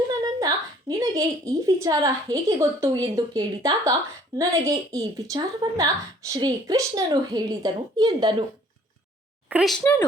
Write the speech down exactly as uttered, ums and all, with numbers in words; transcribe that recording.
ಅರ್ಜುನನನ್ನ ನಿನಗೆ ಈ ವಿಚಾರ ಹೇಗೆ ಗೊತ್ತು ಎಂದು ಕೇಳಿದಾಗ, ನನಗೆ ಈ ವಿಚಾರವನ್ನ ಶ್ರೀಕೃಷ್ಣನು ಹೇಳಿದನು ಎಂದನು. ಕೃಷ್ಣನು.